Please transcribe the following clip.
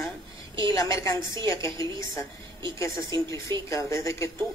Y la mercancía que agiliza y que se simplifica desde que tú